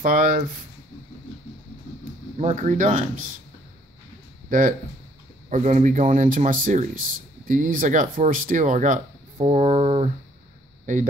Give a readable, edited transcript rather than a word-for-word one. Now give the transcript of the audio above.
5 Mercury dimes that are going to be going into my series. These I got for a steal. I got for a